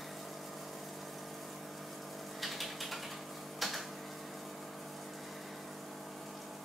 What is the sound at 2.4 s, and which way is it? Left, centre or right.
Ratchet, centre.